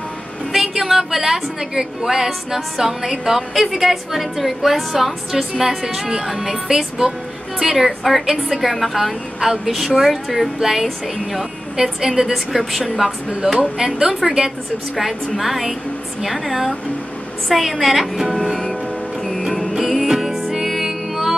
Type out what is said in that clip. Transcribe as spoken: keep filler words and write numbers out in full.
Thank you nga pala sa nag-request ng song na ito. If you guys wanted to request songs, just message me on my Facebook, Twitter, or Instagram account. I'll be sure to reply sa inyo. It's in the description box below. And don't forget to subscribe to my channel. Sayonara! Ginising mo.